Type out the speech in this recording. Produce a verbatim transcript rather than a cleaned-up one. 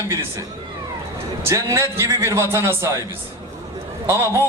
Birisi. Cennet gibi bir vatana sahibiz. Ama bu